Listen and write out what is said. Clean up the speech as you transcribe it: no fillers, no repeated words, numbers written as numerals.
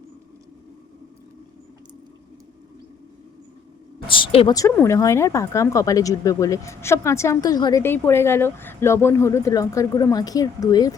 এবছর মনে হয় না আর পাকা আম কপালে জুটবে বলে, সব কাঁচা আম তো ঝড়েতেই পড়ে গেল। লবণ হলুদ লঙ্কার গুঁড়ো মাখিয়ে ধুয়ে।